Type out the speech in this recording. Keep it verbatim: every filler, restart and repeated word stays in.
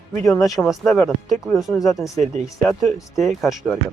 Videonun açıklamasında verdim. Tıklıyorsunuz, zaten size direkt site atıyor. Siteye karşılıyor arkadaşlar.